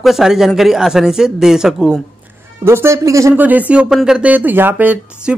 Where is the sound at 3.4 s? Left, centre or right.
Right.